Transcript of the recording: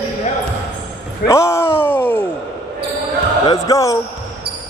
Oh! Let's go.